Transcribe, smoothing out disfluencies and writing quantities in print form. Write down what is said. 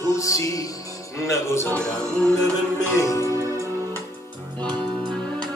Tu sei una cosa grande per me.